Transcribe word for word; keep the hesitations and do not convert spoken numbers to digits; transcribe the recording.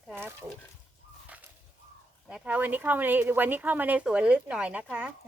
ค่ะปลูก นะคะ วันนี้เข้ามาในวันนี้เข้ามาในสวนลึกหน่อยนะคะ